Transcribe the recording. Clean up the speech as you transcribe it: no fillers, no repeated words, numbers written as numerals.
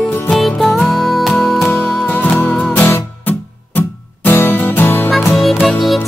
ヘイト。マジで。